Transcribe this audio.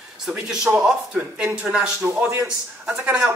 So that we can show it off to an international audience and to kind of help.